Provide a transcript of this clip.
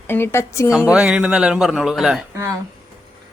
ഇനി ടച്ചിങ്. സംഭവം എങ്ങനെയുണ്ടെന്ന് എല്ലാവരും പറഞ്ഞോളൂ, അല്ലേ? ആ.